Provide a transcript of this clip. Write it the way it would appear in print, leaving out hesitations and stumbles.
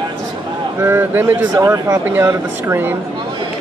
The images are popping out of the screen.